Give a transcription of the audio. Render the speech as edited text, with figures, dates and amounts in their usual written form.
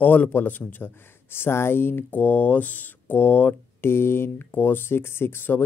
All plus हुन्छ। Sine, cos, cot, tan, cosec, sec सबै।